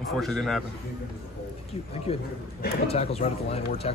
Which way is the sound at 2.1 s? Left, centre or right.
Centre.